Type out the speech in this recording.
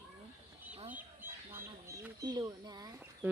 Lama guri kilo na.